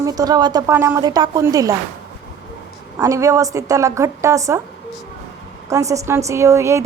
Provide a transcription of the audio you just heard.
मी तो रवा त्या पाण्यामध्ये टाकून दिला आणि व्यवस्थित त्याला घट्ट असं कन्सिस्टन्सी येऊ.